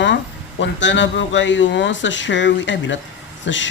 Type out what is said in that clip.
Punta na po kayo sa Sherwin, ay bilat, sa.